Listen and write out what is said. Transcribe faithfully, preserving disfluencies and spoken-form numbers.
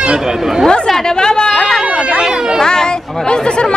Moça, bye bye. Bye.